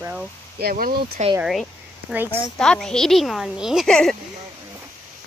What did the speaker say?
Bro. Yeah, we're a little Tay, alright? Like, stop hating on me.